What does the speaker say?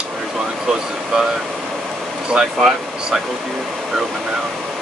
There's one that closes at 5. 5? Cycle Gear. They're open now.